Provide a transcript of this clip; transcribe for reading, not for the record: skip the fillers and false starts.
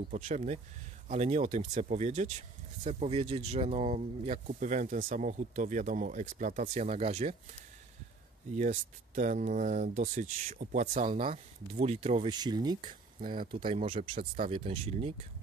Potrzebny, ale nie o tym chcę powiedzieć. Chcę powiedzieć, że no, jak kupowałem ten samochód, to wiadomo, eksploatacja na gazie jest ten dosyć opłacalna. Dwulitrowy silnik. Tutaj może przedstawię ten silnik.